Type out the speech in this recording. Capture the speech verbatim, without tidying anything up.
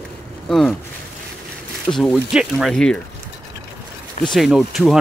Uh, this is what we're getting right here. This ain't no two hundred.